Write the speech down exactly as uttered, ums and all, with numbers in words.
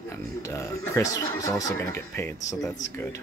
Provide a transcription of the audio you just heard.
And uh, Chris is also gonna get paid, so that's good.